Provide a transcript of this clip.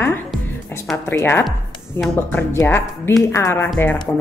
Ekspatriat yang bekerja di arah daerah.